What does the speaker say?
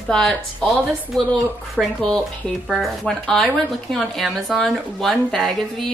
But all this little crinkle paper, when I went looking on Amazon, one bag of these